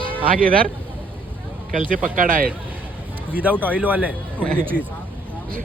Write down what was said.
हाँ केदार, कल से पक्का diet. Without oil वाले, ओनली चीज.